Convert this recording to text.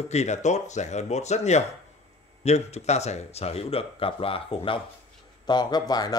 Cực kỳ là tốt, rẻ hơn Bose rất nhiều. Nhưng chúng ta sẽ sở hữu được cặp loa khủng long to gấp vài lần.